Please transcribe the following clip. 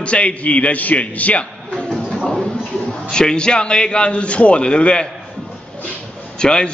这一题的选项，选项 A 刚刚是错的，对不对？选项 A。